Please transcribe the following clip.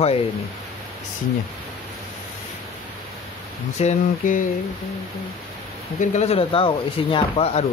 Ini isinya. Mungkin kalian sudah tahu isinya apa. Aduh.